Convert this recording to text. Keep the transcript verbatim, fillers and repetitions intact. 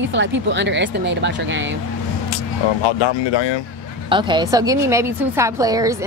You feel like people underestimate about your game? Um, how dominant I am. Okay, so give me maybe two top players.